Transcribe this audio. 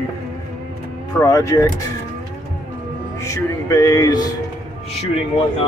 Project, shooting bays, shooting whatnot.